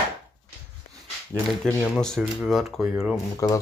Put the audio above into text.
Yemeklerin yanına sivri biber koyuyorum. Bu kadar.